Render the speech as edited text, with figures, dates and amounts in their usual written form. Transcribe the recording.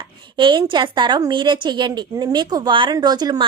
ఏం చేస్తారో మీరే చెయ్యండి. మీకు వారం రోజులు.